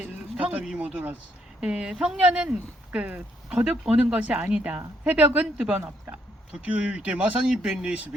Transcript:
再び戻らず。 예, 성년은 거듭 오는 것이 아니다. 새벽은 두 번 없다. 時を行いてまさに弁礼すべ。